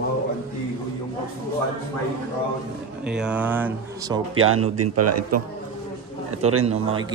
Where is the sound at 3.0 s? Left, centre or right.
Centre.